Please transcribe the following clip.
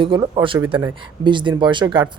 কোনো অসুবিধা নেই। 20 দিন বয়সে গার্ড।